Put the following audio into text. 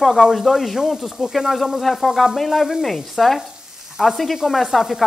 Refogar os dois juntos porque nós vamos refogar bem levemente, certo? Assim que começar a ficar